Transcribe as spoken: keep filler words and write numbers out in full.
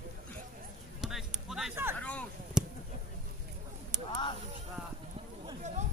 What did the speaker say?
Podejdź, podejdź!